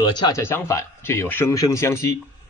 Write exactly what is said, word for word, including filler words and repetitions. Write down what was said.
恰恰相反，却又生生相惜。